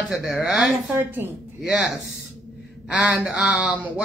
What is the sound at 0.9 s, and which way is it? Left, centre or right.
Speech, right.